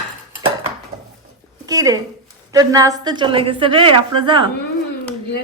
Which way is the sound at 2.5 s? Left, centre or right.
Centre.